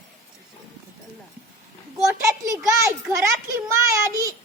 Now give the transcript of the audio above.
गोठ्यातली गाय, घरातली माय आणि.